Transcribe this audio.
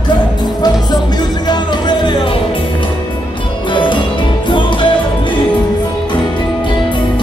Put some music on the radio. Come on, baby, please.